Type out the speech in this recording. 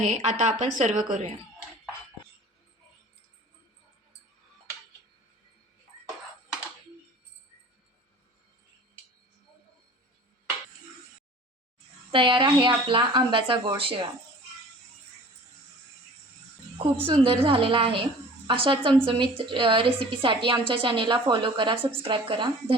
आता आपण सर्व करूया. तयार आहे आपला आंब्याचा गोड शिरा. खूप सुंदर झालेला आहे. अशा चमचमीत रेसिपीसाठी आमच्या चॅनेलला फॉलो करा, सबस्क्राईब करा.